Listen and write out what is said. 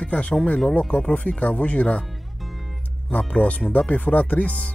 Tem que achar um melhor local para eu ficar. Eu vou girar lá próximo da perfuratriz.